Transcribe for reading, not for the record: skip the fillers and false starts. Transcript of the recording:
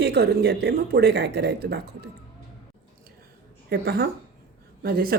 हे करून घेते, मग पुढे काय करायचं दाखवते. हे पहा, माझे.